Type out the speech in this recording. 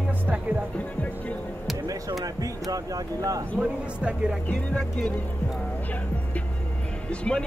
I stack it, I get it, I get it. And make sure when that beat drop, y'all get live. This money, I stack it, I get it, I get it. This money.